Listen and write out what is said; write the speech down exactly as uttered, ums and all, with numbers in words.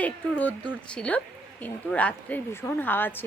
একটু রোদ্দুর ছিল, কিন্তু রাত্রে ভীষণ হাওয়া ছিল।